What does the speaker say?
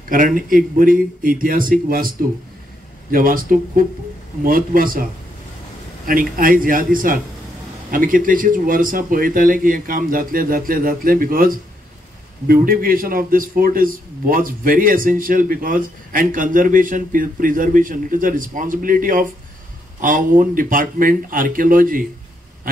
कारण एक बरी ऐतिहासीक वास्तू, ज्या वास्तूक खूब म्हत्व आसा आनी आयज ह्या दिसाक आमी कितलेशीच वर्सां पळयताले की हें काम जातलें जातलें जातलें, because beautification of this fort was very essential because and conservation, preservation, it is a responsibility of our own department archaeology.